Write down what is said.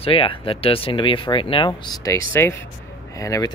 So yeah, that does seem to be it for right now. Stay safe and everything.